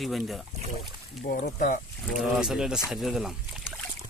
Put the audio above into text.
বড়টা আসলে এটা ছাড়িয়ে দিলাম।